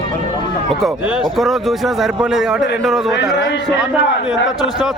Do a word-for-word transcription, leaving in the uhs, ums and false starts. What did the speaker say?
ఒక్క ఒక్క రోజు చూసినా సరిపోలేదు కాబట్టి రెండో రోజు పోతారా? స్వామి వారిని ఎంత చూసినా.